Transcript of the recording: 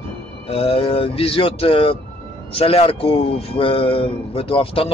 Везет солярку в эту автономную.